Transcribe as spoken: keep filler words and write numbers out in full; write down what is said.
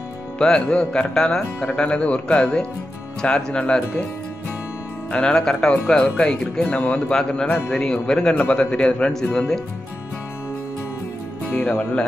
இப்போ இது கரெக்டான கரெக்டான இது ஒர்க் ஆகுது. சார்ஜ் நல்லா இருக்குது. அதனால் கரெக்டாக ஒர்க் ஒர்க் ஆகிக்கிருக்கு. நம்ம வந்து பார்க்குறதுனால தெரியும், வெறுங்கண்ணில் பார்த்தா தெரியாது ஃப்ரெண்ட்ஸ். இது வந்து கிளியராக வரல.